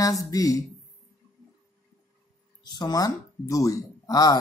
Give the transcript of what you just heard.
B সমান 2 আর।